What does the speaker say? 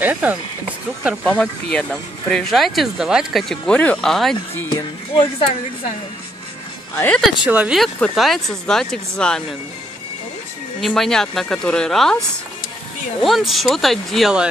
Это инструктор по мопедам. Приезжайте сдавать категорию А1. О, экзамен, экзамен. А этот человек пытается сдать экзамен. Получилось. Непонятно который раз. Первый. Он что-то делает.